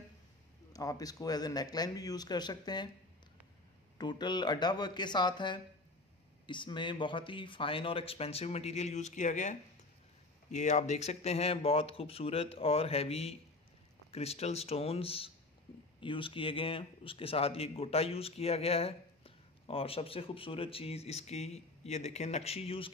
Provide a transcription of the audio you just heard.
आप इसको as a neckline भी यूज़ कर सकते हैं। टोटल अड्डा वर्क के साथ है। इसमें बहुत ही फाइन और expensive material use किया गया है। ये आप देख सकते हैं, बहुत खूबसूरत और heavy crystal stones use किए गए हैं। उसके साथ ये गोटा यूज़ किया गया है। और सबसे खूबसूरत चीज़ इसकी ये देखें, नक्शी यूज़।